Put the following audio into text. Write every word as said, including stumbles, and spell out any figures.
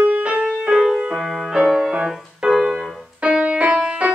(no speech)